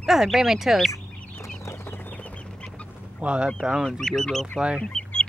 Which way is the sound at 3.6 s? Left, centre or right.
Centre.